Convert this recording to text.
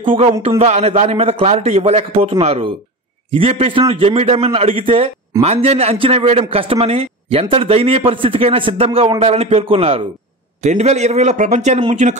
ఎక్కువగా ఉంటుందా అనే దాని మీద క్లారిటీ ఇవ్వలేకపోతున్నారు. ఇదే ప్రశ్నను జెమీ డైమన్ అడిగితే మాంద్యాన్ని అంచనా వేయడం కష్టమని, ఎంతటి దయనీయ పరిస్థితికైనా సిద్ధంగా ఉండాలని పేర్కొన్నారు. 2020లో ప్రపంచాన్ని ముంచిన